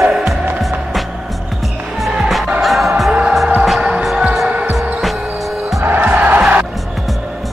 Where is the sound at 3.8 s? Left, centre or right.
Centre.